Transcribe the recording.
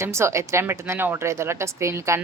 So എത്രയും പെട്ടെന്ന് തന്നെ ഓർഡർ ചെയ്തോളൂ കേട്ടോ. സ്ക്രീനിൽ കാണുന്ന.